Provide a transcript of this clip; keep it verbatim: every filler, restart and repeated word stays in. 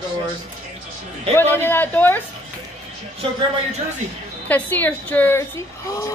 Doors. Hey, buddy. Going into that doors? Show Grandma your jersey. Can I see your jersey?